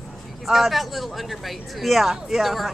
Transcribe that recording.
He's got that little underbite too. Yeah.